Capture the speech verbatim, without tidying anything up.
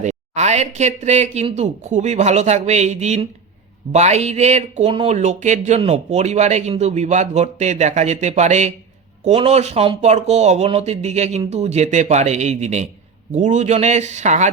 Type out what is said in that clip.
আয়ের ক্ষেত্রে কিন্তু খুবই ভালো থাকবে এই দিন। বাইরের কোনো লোকের জন্য পরিবারে কিন্তু বিবাদ ঘটতে দেখা যেতে পারে। কোনো সম্পর্ক অবনতির দিকে কিন্তু যেতে পারে এই দিনে। গুরুজনের সাহায্য।